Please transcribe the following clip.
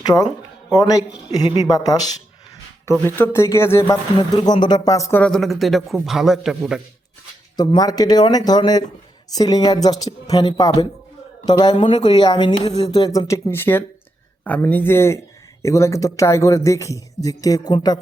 Strong, অনেক heavy বাতাস। তো ভিতর থেকে যে বাথরুমের দুর্গন্ধটা পাস করার জন্য কিন্তু এটা খুব ভালো একটা প্রোডাক্ট। তো মার্কেটে অনেক ধরনের সিলিং অ্যাডজাস্ট ফ্যানই পাবেন, তবে আমি মনে করি আমি নিজে যেহেতু একজন টেকনিশিয়ান, আমি নিজে এগুলো কিন্তু ট্রাই করে দেখি যে কে কোনটা।